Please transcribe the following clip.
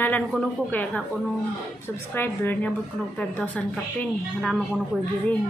Alan kuno ko kaya ka kuno subscriber niabot kuno 5,000 kapin. Marama kuno ko giring.